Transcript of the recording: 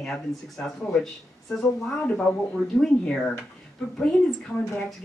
Have been successful, which says a lot about what we're doing here. But Brandon's coming back to